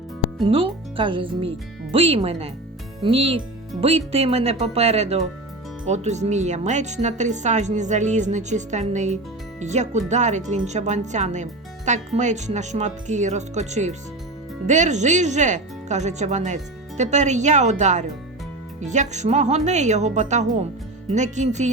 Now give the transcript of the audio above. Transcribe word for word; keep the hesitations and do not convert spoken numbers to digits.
Ну, каже змій, бий мене. Ні, бий ти мене попереду. От у змія меч на три сажні залізний чи стальний. Як ударить він чабанця ним, так меч на шматки розкочився. Держи же, каже чабанець, тепер я ударю. Як шмагоне його батогом, на кінці.